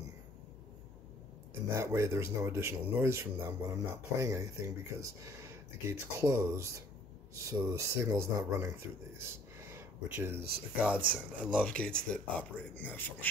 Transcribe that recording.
And that way there's no additional noise from them when I'm not playing anything because the gate's closed, so the signal's not running through these, which is a godsend. I love gates that operate in that function.